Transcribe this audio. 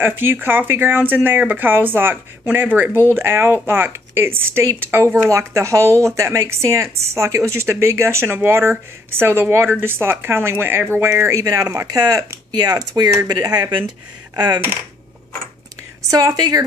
A few coffee grounds in there because like whenever it boiled out, like it steeped over like the whole, if that makes sense. Like it was just a big gushing of water. So the water just like kindly went everywhere, even out of my cup. Yeah, it's weird, but it happened. So I figured